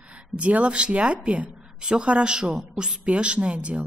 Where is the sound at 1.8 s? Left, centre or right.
Right.